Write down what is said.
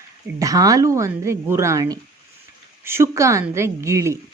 ಢಾಲು ಅಂದರೆ ಗುರಾಣಿ. ಶುಕ ಅಂದರೆ ಗಿಳಿ.